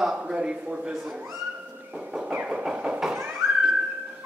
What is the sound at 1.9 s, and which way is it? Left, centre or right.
Music, centre.